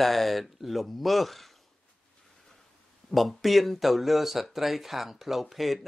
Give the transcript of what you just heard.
តែល្មើសបំពានទៅលើស្ត្រីខាងផ្លូវភេទ។